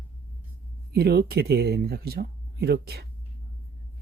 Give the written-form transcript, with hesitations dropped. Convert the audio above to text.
이렇게 돼야 됩니다. 그죠? 이렇게.